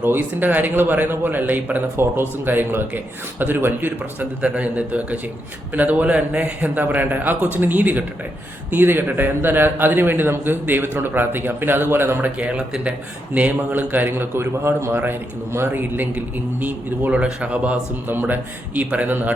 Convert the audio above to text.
റോയിസിന്റെ കാര്യങ്ങൾ പറയുന്ന പോലെയല്ല ഈ പറയുന്ന ഫോട്ടോസും കാര്യങ്ങളൊക്കെ. അതൊരു വലിയൊരു പ്രശ്നത്തിൽ തന്നെ ചെന്നെത്തുകയൊക്കെ ചെയ്യും. പിന്നെ അതുപോലെ തന്നെ എന്താ പറയണ്ടേ, ആ കൊച്ചിന് നീതി കിട്ടട്ടെ, നീതി കിട്ടട്ടെ. എന്തായാലും അതിനുവേണ്ടി നമുക്ക് ദൈവത്തിനോട് പ്രാർത്ഥിക്കാം. പിന്നെ അതുപോലെ നമ്മുടെ കേരളത്തിന്റെ നിയമങ്ങളും കാര്യങ്ങളൊക്കെ ഒരുപാട് മാറാനിരിക്കുന്നു. മാറിയില്ലെങ്കിൽ ഇനിയും ഇതുപോലുള്ള ഷഹബാസും നമ്മുടെ ഈ പറയുന്ന